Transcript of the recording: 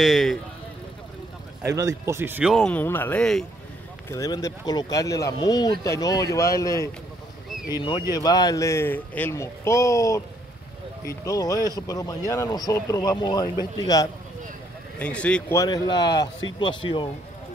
Hay una disposición, una ley que deben de colocarle la multa y no llevarle el motor y todo eso, pero mañana nosotros vamos a investigar en sí cuál es la situación.